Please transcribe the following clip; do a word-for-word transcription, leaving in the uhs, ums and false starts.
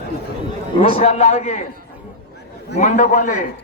Vishal Lalge मंडपवाले.